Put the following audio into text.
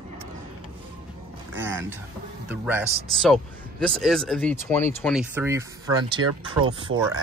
And the rest. So this is the 2023 Frontier Pro 4.